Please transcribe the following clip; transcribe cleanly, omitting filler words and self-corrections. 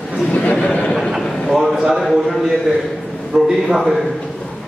और सारे पोषण लिए थे, प्रोटीन खाते थे।